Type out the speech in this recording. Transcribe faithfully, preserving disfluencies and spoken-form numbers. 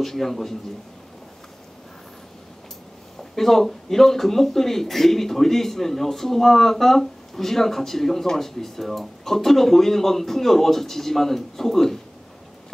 중요한 것인지. 그래서 이런 금목들이 개입이 덜 돼 있으면요, 수화가 부실한 가치를 형성할 수도 있어요. 겉으로 보이는 건 풍요로워지지만은 속은.